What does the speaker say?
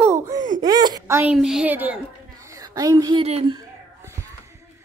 I'm hidden. I'm hidden.